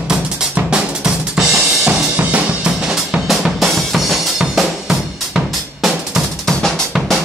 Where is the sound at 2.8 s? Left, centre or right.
Centre.